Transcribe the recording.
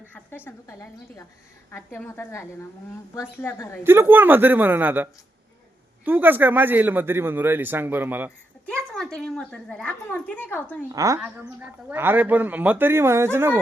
हात कशा दुखायला लागले माहिती का? आत्या म्हातार झाले ना, मग बसल्या धरायचं. तिला कोण म्हातारी म्हणा आता? तू कस काय माझ्या येईल म्हातारी म्हणून राहिली, सांग बरं मला. तेच म्हणते मी, म्हातारी झाले आता म्हणते नाही का हो तुम्ही? आ? अगं मग आता वय. अरे पण म्हातारी म्हणायचं ना.